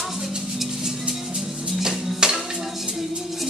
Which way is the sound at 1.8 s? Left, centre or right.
Centre.